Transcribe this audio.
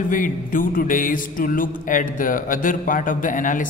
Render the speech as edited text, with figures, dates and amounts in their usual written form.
We do today is to look at the other part of the analysis.